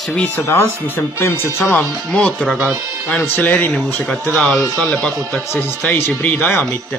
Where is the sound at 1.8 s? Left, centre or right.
Centre.